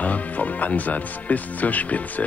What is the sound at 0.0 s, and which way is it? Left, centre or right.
Speech, left.